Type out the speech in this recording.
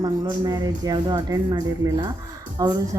Mangaluru marriage ಯಾವುದೂ attend ಮಾಡಿರಲಿಲ್ಲ. ಅವರು ಸಹ.